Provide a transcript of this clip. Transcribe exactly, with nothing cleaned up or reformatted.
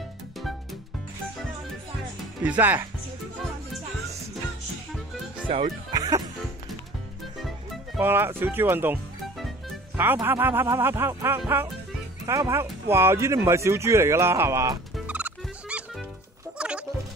比賽，小，放啦，小豬運動，跑跑跑跑跑跑跑跑跑跑跑，哇！呢啲唔係小豬嚟㗎啦，係嘛？